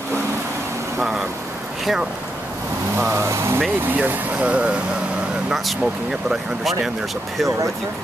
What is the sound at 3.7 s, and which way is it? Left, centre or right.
Speech, right.